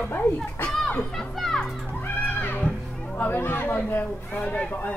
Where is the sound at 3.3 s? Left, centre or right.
Left.